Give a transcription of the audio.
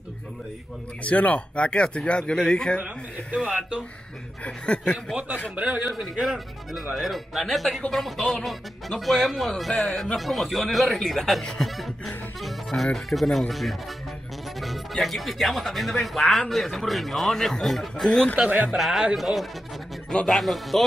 ¿Sí o no? Ah, que yo le dije. Este vato tiene botas, sombrero, aquí en la finiquera, el herradero. La neta, aquí compramos todo, ¿no? No podemos, o sea, no es promoción, es la realidad. A ver, ¿qué tenemos aquí? Y aquí pisteamos también de vez en cuando y hacemos reuniones juntas allá atrás y todo. Nos da, todo.